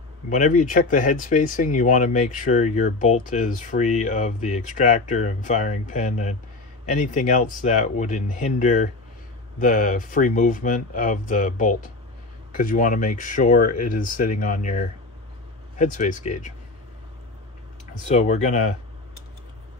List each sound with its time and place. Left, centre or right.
0.3 s speech: centre
17.9 s speech: centre